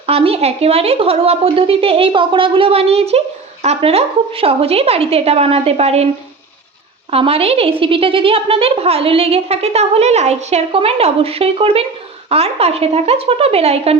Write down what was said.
আমি একেবারে ঘরোয়া পদ্ধতিতে এই পকোড়াগুলো বানিয়েছি, আপনারা খুব সহজেই বাড়িতে এটা বানাতে পারেন। আমার এই রেসিপিটা যদি আপনাদের ভালো লেগে থাকে তাহলে like, share, comment অবশ্যই করবেন, আর পাশে থাকা ছোট বেল আইকন।